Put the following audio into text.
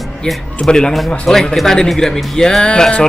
Ya. Coba diulangin lagi, Mas. Boleh, kita ada di Gramedia. Nggak,